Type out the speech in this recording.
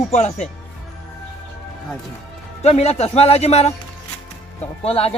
પડશે. તો મેરા ચશ્મા લાવજે મારા, તડકો લાગે.